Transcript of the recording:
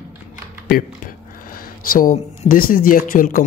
Pip. So this is the actual